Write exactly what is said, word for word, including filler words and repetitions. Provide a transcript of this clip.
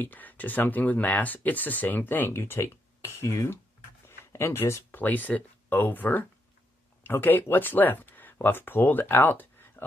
To something with mass, it's the same thing. You take Q and just place it over. Okay, what's left? Well, I've pulled out.